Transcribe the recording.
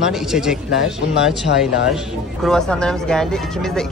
Bunlar içecekler, bunlar çaylar. Kruvasanlarımız geldi. İkimiz de.